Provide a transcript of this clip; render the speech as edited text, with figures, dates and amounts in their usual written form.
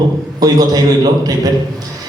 ওই কথাই রইল টাইপের।